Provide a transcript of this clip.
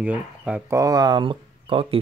và có mức có chiều.